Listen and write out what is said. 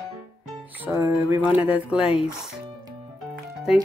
So we wanted that glaze. Thank